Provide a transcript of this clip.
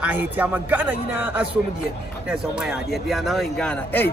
Ahete ama Ghana nyinaa asom deɛ na ɛsɛ ɔmo ayɛ adeɛ. They are now in Ghana. Hey.